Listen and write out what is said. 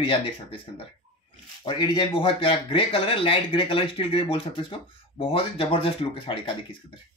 Design देख सकते हैं इसके अंदर। और ये डिजाइन बहुत प्यारा ग्रे कलर है, light grey colour, steel grey बोल सकते हैं इसको। बहुत ही जबरदस्त लुक है साड़ी का, देखिए इसके अंदर।